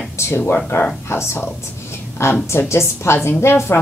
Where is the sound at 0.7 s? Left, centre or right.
Left.